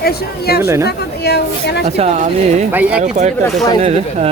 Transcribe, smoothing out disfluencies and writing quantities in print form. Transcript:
এগুলোই না? আচ্ছা, আমি আরো কয়েকটা দোকানের।